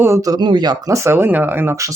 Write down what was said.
ну як, населення, інакше.